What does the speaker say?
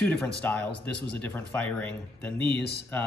Two different styles. This was a different firing than these.